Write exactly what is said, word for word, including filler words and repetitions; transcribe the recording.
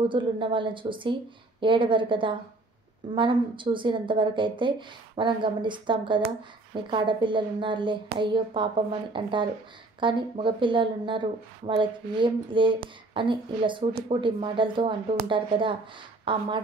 కూతుర్లు ఉన్న వాళ్ళని చూసి ఏడవరు కదా. మనం చూసినంతవరకు అయితే మనం గమనిస్తాం కదా, మీకు ఆడపిల్లలు ఉన్నారులే అయ్యో పాపం అని అంటారు. కానీ మగపిల్లలు ఉన్నారు వాళ్ళకి ఏం లే అని ఇలా సూటిపోటి మాటలతో అంటూ ఉంటారు కదా. ఆ మాట.